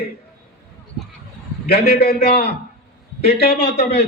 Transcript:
ગેનીબેનના ટેકામાં તમે.